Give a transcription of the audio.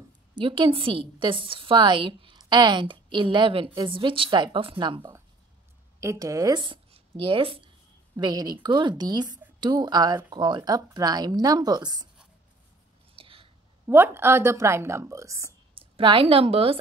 You can see this 5 and 11 is which type of number? It is, yes, very good. These two are called a prime numbers. What are the prime numbers? Prime numbers